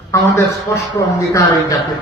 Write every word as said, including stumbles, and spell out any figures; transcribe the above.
আমাদের স্পষ্ট অঙ্গীকার এই জাতির।